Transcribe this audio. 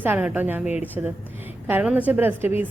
ആണ് കേട്ടോ ഞാൻ മേടിച്ചത്. കാരണം എന്ന് വെച്ചാൽ ബ്രസ്റ്റ് പീസ്.